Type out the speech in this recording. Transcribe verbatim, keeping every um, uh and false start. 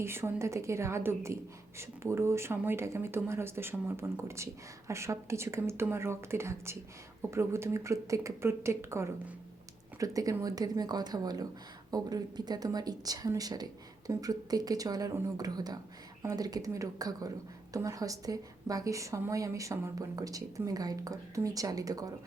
এই সন্ধ্যা থেকে রাত অবধি পুরো সময়টাকে আমি তোমার হস্তে সমর্পণ করছি, আর সব কিছুকে আমি তোমার রক্তে ঢাকছি। ও প্রভু, তুমি প্রত্যেককে প্রোটেক্ট করো, প্রত্যেকের মধ্যে তুমি কথা বলো। ও পিতা, তোমার ইচ্ছা অনুসারে তুমি প্রত্যেককে চলার অনুগ্রহ দাও, আমাদেরকে তুমি রক্ষা করো। তোমার হস্তে বাকি সময় আমি সমর্পণ করছি, তুমি গাইড করো, তুমি চালিত করো।